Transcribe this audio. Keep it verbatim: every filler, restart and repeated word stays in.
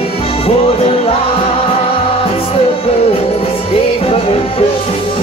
Voor de laatste bus, geef me een kus.